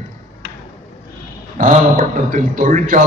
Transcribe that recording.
நாகப்பட்டினத்தில் தொழிற்சாலை.